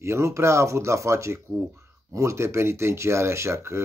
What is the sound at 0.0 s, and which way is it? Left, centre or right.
Speech, right.